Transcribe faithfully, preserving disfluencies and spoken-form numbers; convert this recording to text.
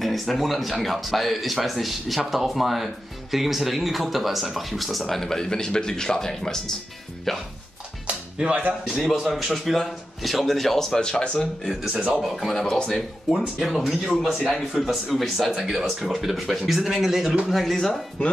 Nee, seit Monaten nicht angehabt. Weil ich weiß nicht, ich habe darauf mal regelmäßig Herr der Ringe geguckt, aber es ist einfach useless alleine, weil wenn ich im Bett liege, schlafe ich eigentlich meistens. Ja. Gehen wir weiter. Ich liebe aus meinem Geschirrspüler. Ich räume den nicht aus, weil es scheiße. Ist ja sauber, kann man aber rausnehmen. Und ich habe noch nie irgendwas hier reingefüllt, was irgendwelches Salz angeht, aber das können wir auch später besprechen. Hier sind eine Menge leere Löwenzahngläser. Ne?